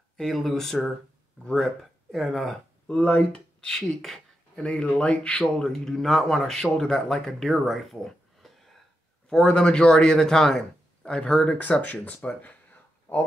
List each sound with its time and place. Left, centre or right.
0.2 s speech: centre
2.9 s speech: centre
5.4 s speech: centre
9.3 s speech: centre
11.9 s speech: left